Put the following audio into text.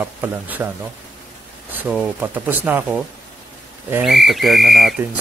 Pa lang siya, no? So, patapos na ako and prepare na natin.